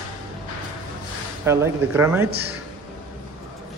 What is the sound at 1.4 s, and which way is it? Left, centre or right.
Speech, centre.